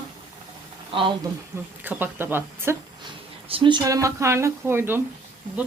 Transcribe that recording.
Aldım. Kapak da battı. Şimdi şöyle makarna koydum. Bu